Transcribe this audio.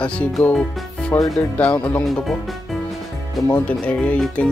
As you go further down Olongapo, the mountain area, you can